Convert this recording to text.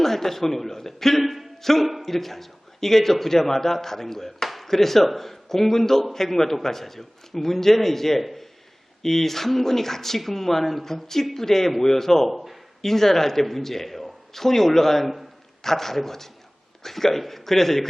할 때 손이 올라가요. 필승 이렇게 하죠. 이게 또 부대마다 다른 거예요. 그래서 공군도 해군과 똑같이 하죠. 문제는 이제 이 3군이 같이 근무하는 국직부대에 모여서 인사를 할 때 문제예요. 손이 올라가는 다 다르거든요. 그러니까 그래서 이제.